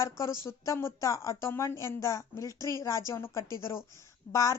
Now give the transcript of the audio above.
ಟರ್ಕರು ಸುತ್ತಮುತ್ತ ಒಟ್ಟೋಮನ್ ಎಂಬ ಮಿಲಿಟರಿ ರಾಜ್ಯವನ್ನು ಕಟ್ಟಿದರು. ಭಾರತ.